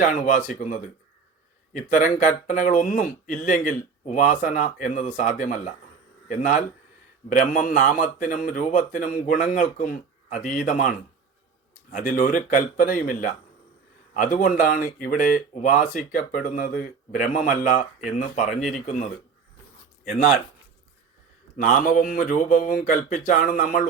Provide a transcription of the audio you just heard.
ഉപാസിക്കുന്നത്. ഇത്തരം കൽപ്പനകളൊന്നും ഇല്ലെങ്കിൽ ഉപാസന എന്നത് സാധ്യമല്ല. എന്നാൽ ബ്രഹ്മം നാമത്തിനും രൂപത്തിനും ഗുണങ്ങൾക്കും അതീതമാണ്. അതിലൊരു കൽപ്പനയുമില്ല. അതുകൊണ്ടാണ് ഇവിടെ ഉപാസിക്കപ്പെടുന്നത് ബ്രഹ്മമല്ല എന്ന് പറഞ്ഞിരിക്കുന്നത്. എന്നാൽ നാമവും രൂപവും കൽപ്പിച്ചാണ് നമ്മൾ.